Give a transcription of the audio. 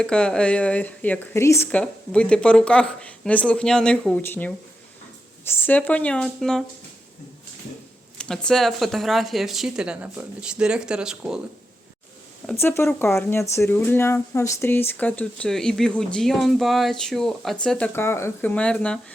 Така, як різка, бити по руках неслухняних учнів. Все понятно. А це фотографія вчителя, напевно, чи директора школи. А це перукарня, цирюльня австрійська, тут і бігуді он бачу, а це така химерна.